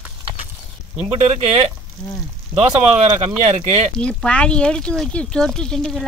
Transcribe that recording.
இம்புட்டு இருக்கு. தோசை மாவு வேற கம்மியா இருக்கு. இது பாதி எடுத்து வச்சு தொட்டு திண்டுக்கலாம்.